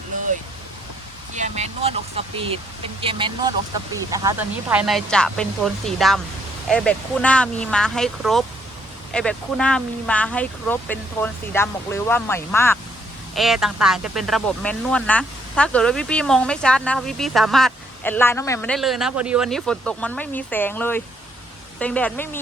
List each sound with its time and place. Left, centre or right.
1.4 s speech: right; by 22.4 s centre